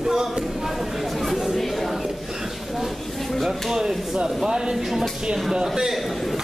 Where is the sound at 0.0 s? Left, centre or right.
Centre.